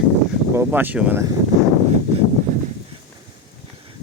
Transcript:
Побачив мене.